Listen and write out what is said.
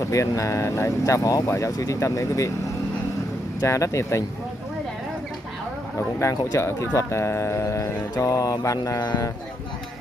Thuật viên là đấy, cha phó của giáo xứ Chính Tâm đấy quý vị. Cha rất nhiệt tình và cũng đang hỗ trợ kỹ thuật cho ban.